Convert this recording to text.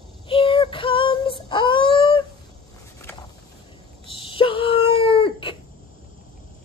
Here comes a shark.